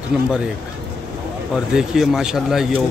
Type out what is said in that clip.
Number 1। और देखिए माशाल्लाह ये।